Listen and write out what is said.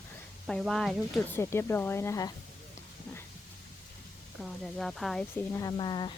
ไปไหว้ทุกจุดเสร็จเรียบร้อยนะคะ ก็เดี๋ยวจะพา FC นะคะมา